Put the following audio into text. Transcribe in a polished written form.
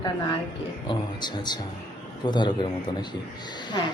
না আর কি। ও আচ্ছা আচ্ছা, প্রতারকের মতো নাকি? হ্যাঁ।